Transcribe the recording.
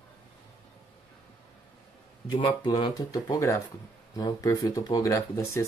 De uma planta topográfica, né? O perfil topográfico da